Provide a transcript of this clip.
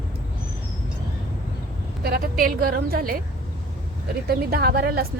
तर आता तेल गरम झाले, तर इथं मी 10-12 लसणा.